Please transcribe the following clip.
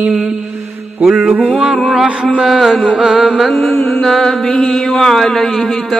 قل هو الرحمن آمنا به وعليه.